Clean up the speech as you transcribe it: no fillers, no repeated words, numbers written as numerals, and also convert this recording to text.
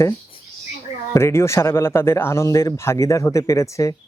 Radio সারাবেলা তাদের আনন্দের ভাগিদার হতে পেরেছে।